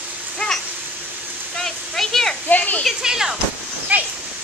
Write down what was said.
Jack. Guys, right here. Jamie. Look at Taylor. Hey.